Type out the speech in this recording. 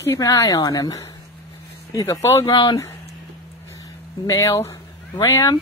Keep an eye on him. He's a full-grown male ram.